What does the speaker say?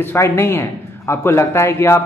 satisfied नहीं है, आपको लगता है कि आप